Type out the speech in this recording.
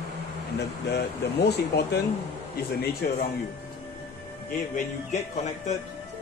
And the most important is the nature around you. Okay, when you get connected